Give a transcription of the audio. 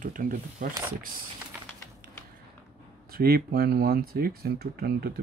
Into 10 to the power 6, 3.16 into 10 to the